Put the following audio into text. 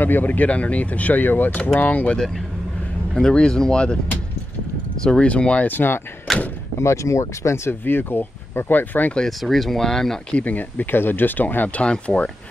I'll be able to get underneath and show you what's wrong with it, and the reason why it's not a much more expensive vehicle, or quite frankly, it's the reason why I'm not keeping it, because I just don't have time for it.